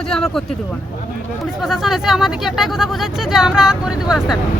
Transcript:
যে আমরা করতে দেবো না। পুলিশ প্রশাসন এসে আমাদেরকে একটাই কথা বোঝাচ্ছে যে আমরা করে দেবো রাস্তাটা।